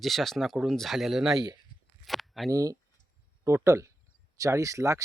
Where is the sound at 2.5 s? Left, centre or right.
Right.